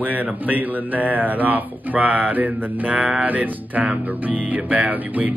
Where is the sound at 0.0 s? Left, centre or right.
Right.